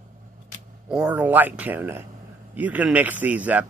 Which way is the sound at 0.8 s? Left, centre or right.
Centre.